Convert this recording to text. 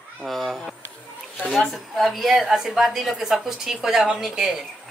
तो बस अब ये आशीर्वाद दिलो कि सब कुछ ठीक हो जाए हमनी के।